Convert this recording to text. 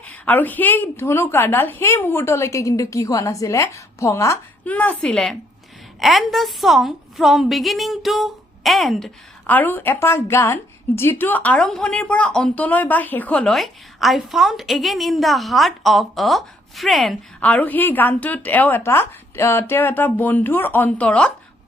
আৰু সেই ধনুকাঁড়ডাল সেই মুহূৰ্তলৈকে কিন্তু কি হোৱা নাছিলে? ভঙা নাছিলে। And the song from beginning to end, আৰু এটা গান যিটো আৰম্ভণিৰ পৰা অন্তলৈ বা শেষলৈ, I found again in the heart of a friend, আৰু সেই গানটো তেওঁ এটা বন্ধুৰ অন্তৰত।